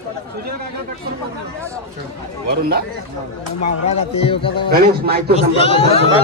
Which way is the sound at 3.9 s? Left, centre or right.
Centre.